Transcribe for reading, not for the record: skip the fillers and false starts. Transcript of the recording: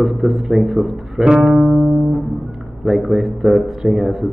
Fifth string, fifth fret. Likewise, third string as is.